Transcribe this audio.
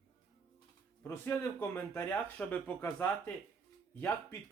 Просили в коментарях, щоб показати, як під.